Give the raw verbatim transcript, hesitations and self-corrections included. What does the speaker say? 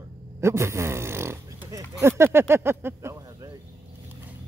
That one has eggs.